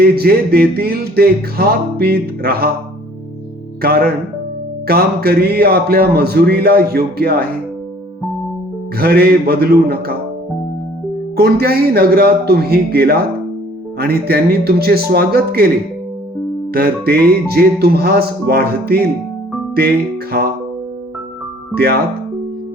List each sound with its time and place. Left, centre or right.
0.0 s speech: right
3.8 s speech: right
9.0 s speech: right
11.3 s speech: right
16.7 s speech: right